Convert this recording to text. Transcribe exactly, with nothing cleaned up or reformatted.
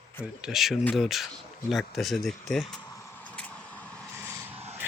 এটা সুন্দর লাগতেছে দেখতে।